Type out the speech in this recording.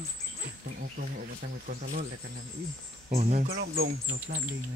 ต้องเอากล้องออกมาตั้งไว้ก่อนตลอดแล้วกันนั่นอี โอ้นั่น ก็ลอกดง เราพลาดเลยไง